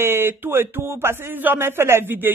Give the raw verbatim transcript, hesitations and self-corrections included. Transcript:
Et tout et tout, parce qu'ils ont même fait les vidéos.